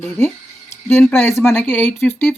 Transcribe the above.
ఇది. దీని ప్రైస్ మనకి 850.